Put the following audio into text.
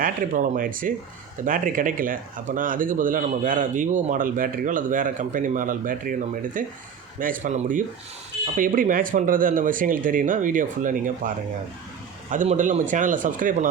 Battery problem ஆயிடுச்சு, இந்த battery கிடைக்கல. அப்போனா அதுக்கு பதிலாக நம்ம வேறு விவோ மாடல் பேட்டரியோ அல்லது வேறு கம்பெனி மாடல் பேட்டரியோ நம்ம எடுத்து மேட்ச் பண்ண முடியும். அப்போ எப்படி மேட்ச் பண்ணுறது அந்த விஷயங்கள் தெரியும்னா வீடியோ ஃபுல்லாக நீங்கள் பாருங்கள். அது மட்டும் இல்லை, நம்ம சேனலை சப்ஸ்கிரைப் பண்ணாத.